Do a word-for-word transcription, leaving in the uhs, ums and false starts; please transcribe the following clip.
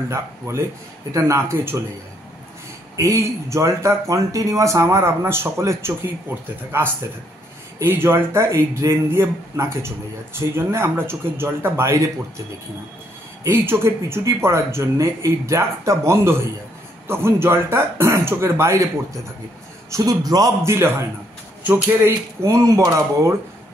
Duct বলে, এটা নাকে চলে যায়। এই জলটা কন্টিনিউয়াস আমার আপনার সকলের চোখেই পড়তে থাকে, আসতে থাকে। এই জলটা এই ড্রেন দিয়ে নাকে চলে যায়, সেই জন্যে আমরা চোখের জলটা বাইরে পড়তে দেখি না। এই চোখে পিচুটি পড়ার জন্যে এই ডাক্টটা বন্ধ হয়ে যায়, তখন জলটা চোখের বাইরে পড়তে থাকে। শুধু ড্রপ দিলে হয় না, চোখের এই কোণ বরাবর।